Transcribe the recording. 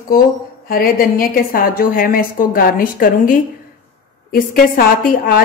को हरे धनिया के साथ जो है मैं इसको गार्निश करूंगी। इसके साथ ही आज।